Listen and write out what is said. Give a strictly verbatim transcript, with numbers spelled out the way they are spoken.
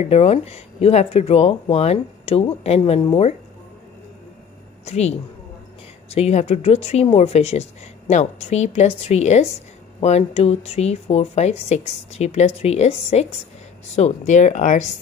Further on, you have to draw one, two and one more, three. So you have to draw three more fishes. Now three plus three is one, two, three, four, five, six. three plus three is six. So there are